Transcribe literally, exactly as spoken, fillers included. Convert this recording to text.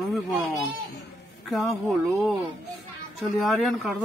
भी बनाउन क्या होलो, चल यार यार कर।